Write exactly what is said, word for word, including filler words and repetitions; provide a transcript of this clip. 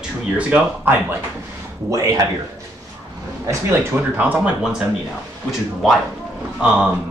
Two years ago, I'm like way heavier. I used to be like two hundred pounds. I'm like one seventy now, which is wild. Um.